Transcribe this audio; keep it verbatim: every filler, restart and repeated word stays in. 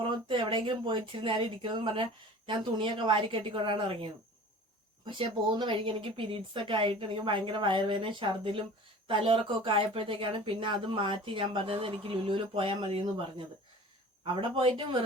പുറത്ത് എവിടെയെങ്കിലും പോയി ഇച്ചിരി നേരം ഇരിക്കണമെന്ന് പറഞ്ഞാൽ ഞാൻ തുണിയൊക്കെ വാരി കെട്ടിക്കൊണ്ടാണ് ഇറങ്ങിയത്. പക്ഷേ പോകുന്ന വഴിക്ക് എനിക്ക് പീരീഡ്സ് ഒക്കെ ആയിട്ട് എനിക്ക് ഭയങ്കര വയറുവേദനയും ഛർദിലും തലകറക്കമൊക്കെ ആയപ്പോഴത്തേക്കാണ് പിന്നെ അത് മാറ്റി ഞാൻ പറഞ്ഞത് എനിക്ക് ലുലുവിൽ പോയാൽ മതി എന്ന് പറഞ്ഞത്. അവിടെ പോയിട്ടും.